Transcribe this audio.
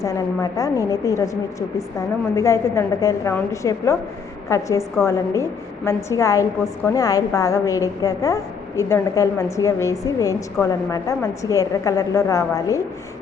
అనమాట. నేనైతే ఈరోజు మీకు చూపిస్తాను. ముందుగా అయితే దొండకాయలు రౌండ్ షేప్లో కట్ చేసుకోవాలండి. మంచిగా ఆయిల్ పోసుకొని ఆయిల్ బాగా వేడెక్కాక ఈ దొండకాయలు మంచిగా వేసి వేయించుకోవాలన్నమాట. మంచిగా ఎర్ర కలర్లో రావాలి.